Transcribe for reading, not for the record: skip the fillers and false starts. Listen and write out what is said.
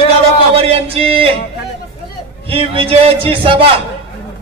दादा पवार यांची ही विजयाची सभा.